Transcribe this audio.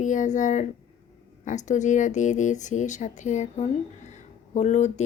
পেঁয়াজ আর আস্ত জিরা দিয়ে দিয়েছি, সাথে এখন হলুদ।